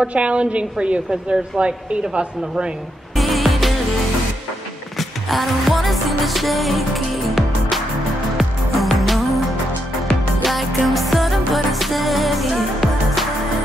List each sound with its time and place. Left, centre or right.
0.0 s a woman's voice: right
3.2 s music: centre
4.9 s music: centre
10.4 s music: centre